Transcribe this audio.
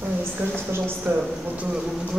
Скажите, пожалуйста, вот вы